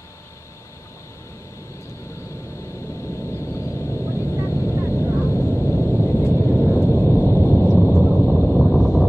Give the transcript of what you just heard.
What is that thing that drops?